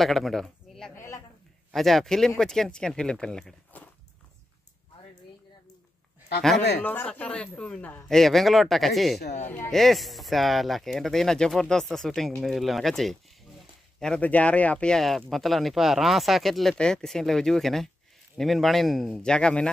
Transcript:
Lakada mido. Acha, film ko chiken chiken film pe nelakada? Ha? Bangalore taka chi? E sala ke, enredo ina jabardast shooting lena kachi. Enredo jare apeya matlab nipa rasa ked lete tising le huju kene. Nimin banin jaga mena.